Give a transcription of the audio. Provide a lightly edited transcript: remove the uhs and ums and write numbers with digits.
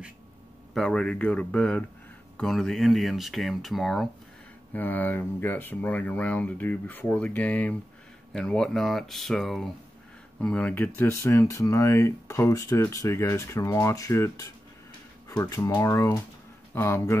About ready to go to bed. Going to the Indians game tomorrow. I've got some running around to do before the game and whatnot, so I'm going to get this in tonight, post it so you guys can watch it for tomorrow. I'm going